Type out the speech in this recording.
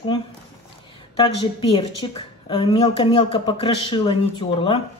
Также перчик мелко-мелко покрошила, не терла.